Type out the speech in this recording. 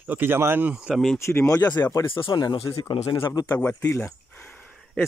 Lo que llaman también chirimoya se da por esta zona, no sé si conocen esa fruta, guatila.